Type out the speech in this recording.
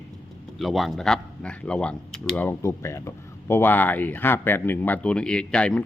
ระวังนะครับนะระวังระวังตัว8เพราะว่าไอ้581มาตัวหนึ่งเอะใจมัน